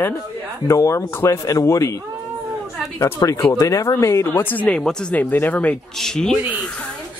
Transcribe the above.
Norm, Cliff, and Woody. That's pretty cool. They never made, what's his name? What's his name? They never made Chief? Woody.